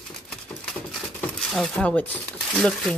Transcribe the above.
of how it's looking.